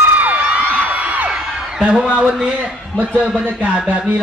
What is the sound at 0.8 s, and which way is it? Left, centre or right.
Music, right.